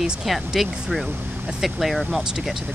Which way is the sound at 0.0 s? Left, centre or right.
Centre.